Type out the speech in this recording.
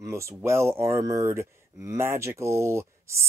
most well-armored, magical,